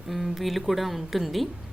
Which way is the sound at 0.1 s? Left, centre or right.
Centre.